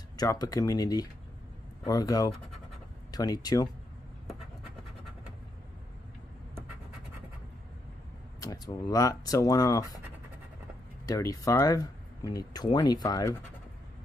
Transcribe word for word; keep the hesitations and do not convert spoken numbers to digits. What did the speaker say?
Drop a community. Orgo. twenty-two. That's lots of one off. thirty-five. We need twenty-five.